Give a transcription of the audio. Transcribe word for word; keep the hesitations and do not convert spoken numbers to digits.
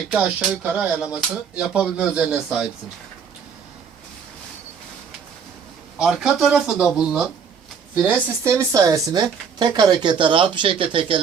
Aşağı yukarı ayarlamasını yapabilme özelliğine sahipsin. Arka tarafında bulunan fren sistemi sayesinde tek harekete rahat bir şekilde tekerlek.